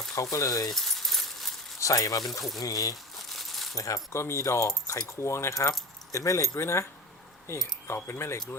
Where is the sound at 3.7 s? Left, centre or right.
Left.